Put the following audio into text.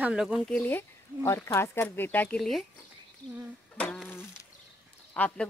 हम लोगों के लिए और खासकर बेटा के लिए। हाँ, आप लोग।